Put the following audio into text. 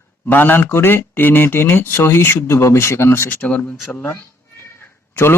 বানান করে টেনে টেনে সহি শুদ্ধভাবে শেখানোর চেষ্টা করবো ইনশাল্লাহ। চলুন।